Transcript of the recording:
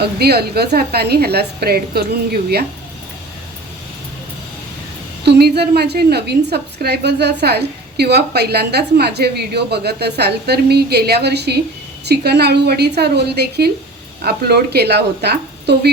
अगदी अलगद हाताने ह्याला स्प्रेड करून घेऊया. तुम्ही जर माझे नवीन सबस्क्रायबर्स असाल किंवा पहिल्यांदाच माझे व्हिडिओ बघत असाल तर मी गेल्या वर्षी चिकन आळूवडीचा रोल देखील अपलोड केला होता. तो.